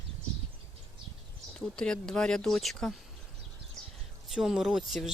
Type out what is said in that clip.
Тут два рядочка. В цьому році вже.